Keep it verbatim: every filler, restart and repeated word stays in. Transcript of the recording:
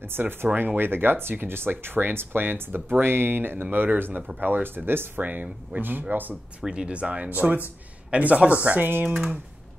Instead of throwing away the guts, you can just like transplant the brain and the motors and the propellers to this frame, which Mm-hmm. I also three D designed. like, So it's and it's, a hovercraft. The same.